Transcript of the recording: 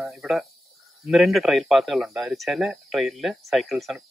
ഇവിടെ ഒന്ന് രണ്ട് ട്രെയിൽ പാത്തുകളുണ്ട്. അതിൽ ചില ട്രെയിലിൽ സൈക്കിൾസ്.